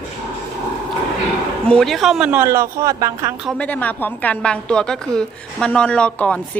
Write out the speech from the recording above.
หมูที่เข้ามานอนรอคลอดบางครั้งเขาไม่ได้มาพร้อมกันบางตัวก็คือมานอนรอก่อน